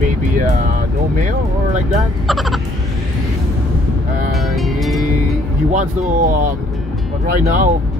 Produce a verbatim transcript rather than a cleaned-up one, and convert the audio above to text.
Maybe uh, no mail or like that. Uh, he he wants to, um, but right now.